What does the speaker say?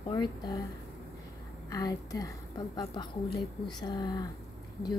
Suporta at pagpapakulay po sa.